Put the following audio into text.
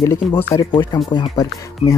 लेकिन बहुत सारे पोस्ट हमको यहाँ पर हमें।